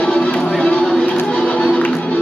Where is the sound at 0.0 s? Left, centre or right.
Left.